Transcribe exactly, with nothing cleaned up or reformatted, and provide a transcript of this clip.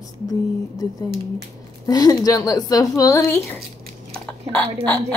The, the thing. Don't look so funny. Okay, now we're going to do.